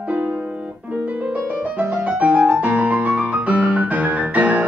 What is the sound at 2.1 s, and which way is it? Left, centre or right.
Music, right.